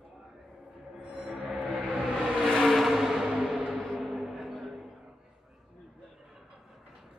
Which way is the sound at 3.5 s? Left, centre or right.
Right.